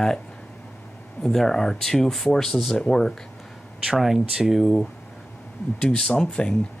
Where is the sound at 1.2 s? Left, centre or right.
Centre.